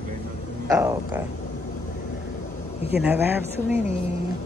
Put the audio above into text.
Oh, okay. You can never have too many.